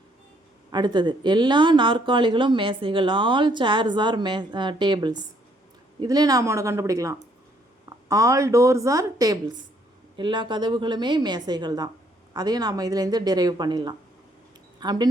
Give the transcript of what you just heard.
அடுத்தது, எல்லா நாற்காலிகளும் மேசைகள். All chairs are tables. இதிலே நாம் ஒன்று கண்டுபிடிக்கலாம். All doors are tables. எல்லா கதவுகளுமே மேசைகள் தான். அதையும் நாம் இதுலேருந்து டிரைவ் பண்ணிடலாம். அப்படின்னு.